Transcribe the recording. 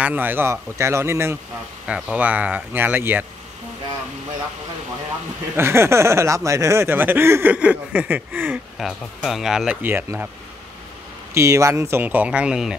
านหน่อยก็อดใจรอนิดนึง ครับ เพราะว่างานละเอียด ถ้าไม่รับเขาก็จะบอกให้รับ รับหน่อยเถอะใช่ไหม ครับก็งานละเอียดนะครับ กี่วันส่งของครั้งหนึ่งเนี่ย